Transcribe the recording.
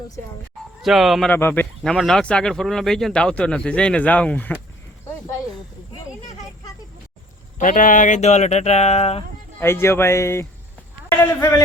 જો અમારા ભાભી ને અમારો નક્ષ આગળ ફોરવ્હીલમાં બેસી ગયો ને તો આવતો નથી, જઈને જાઉં. ટાટા કહી દો, હાલો ટાટા, આવી ગયો ભાઈ. ફેમિલી.